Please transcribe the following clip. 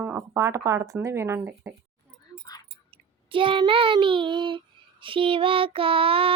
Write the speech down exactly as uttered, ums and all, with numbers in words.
ఒక పాట పాడుతుంది, వినండి. జనని శివకా.